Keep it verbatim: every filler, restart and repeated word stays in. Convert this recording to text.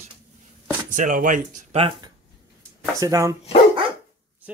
Zilla, wait. Back. Sit down.